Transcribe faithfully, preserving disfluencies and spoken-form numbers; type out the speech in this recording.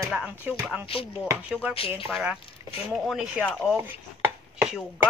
Ang sugar, ang tubo, ang sugar cane para himuon ni siya og sugar.